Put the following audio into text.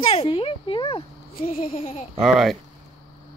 See? Yeah. All right.